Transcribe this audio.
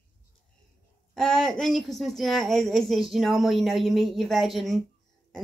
Then your Christmas dinner is your normal, you know, your meat, your veg, and